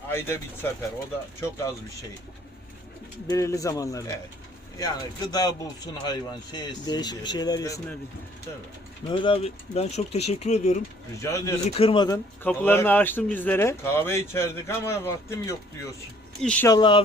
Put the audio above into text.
Ayda bir sefer. O da çok az bir şey. Belirli zamanlarda. Evet. Yani gıda bulsun hayvan, şey yesin diye. Değişik bir şeyler yesinler diye. Tabii. Mehmet abi, ben çok teşekkür ediyorum. Rica ederim. Bizi kırmadın. Kapılarını açtın bizlere. Kahve içerdik ama vaktim yok diyorsun. İnşallah abi.